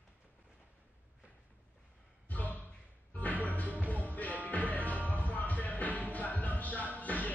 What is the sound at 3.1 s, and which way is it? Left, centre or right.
Music, left.